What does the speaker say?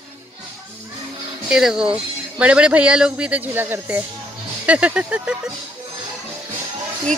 ये देखो, बड़े बड़े भैया लोग भी इधर झूला करते हैं। ये।